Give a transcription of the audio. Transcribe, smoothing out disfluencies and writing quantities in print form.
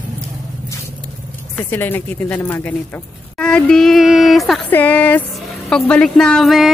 Kasi sila yung nagtitinda ng mga ganito. Adi! Success! Pagbalik namin!